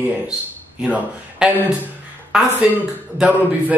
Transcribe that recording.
Years, you know. And I think that will be very